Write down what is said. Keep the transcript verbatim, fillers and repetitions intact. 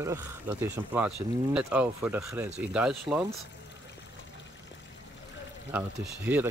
Dat is een plaatsje net over de grens in Duitsland. Nou, het is heerlijk.